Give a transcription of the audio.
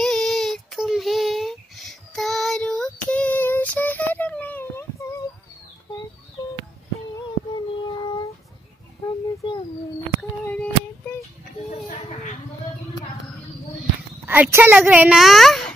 तुम्हें तारों के शहर में दुनिया हम जमीन करे। अच्छा लग रहा है ना?